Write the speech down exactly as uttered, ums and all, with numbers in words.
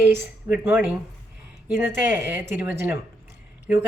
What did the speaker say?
Good morning. ഇന്നത്തെ ഏഹ്, തിരുവചനം ലൂക്ക.